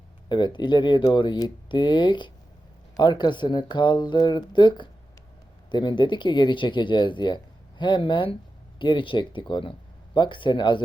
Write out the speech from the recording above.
Evet, ileriye doğru gittik. Arkasını kaldırdık. Demin dedik ki geri çekeceğiz diye. Hemen geri çektik onu. Bak seni az